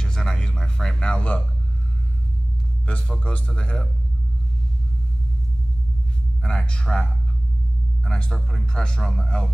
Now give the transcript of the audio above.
And I use my frame. Now look, this foot goes to the hip, and I trap, and I start putting pressure on the elbow.